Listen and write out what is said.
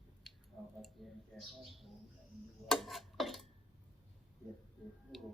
เอาประเคนแก่พระสงฆ์จำนวน 70 รูป